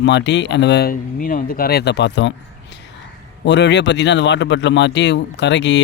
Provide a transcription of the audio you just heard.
மாட்டி அந்த மீனை வந்து கரையேற்ற பார்த்தோம். ஒரு வழியாக பார்த்திங்கன்னா அந்த வாட்டர் பாட்டிலை மாட்டி கரைக்கு.